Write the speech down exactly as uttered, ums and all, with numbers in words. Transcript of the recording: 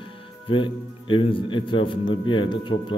Ve evinizin etrafında bir yerde toprağa